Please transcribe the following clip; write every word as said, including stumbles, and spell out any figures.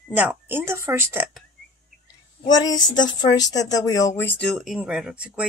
Now, in the first step, what is the first step that we always do in redox equation?